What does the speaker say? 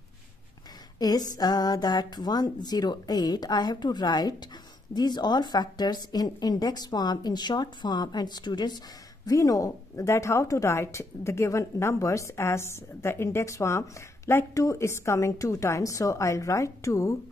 is that 108, I have to write these all factors in index form, in short form, and students, we know that how to write the given numbers as the index form. Like 2 is coming 2 times, so I'll write 2.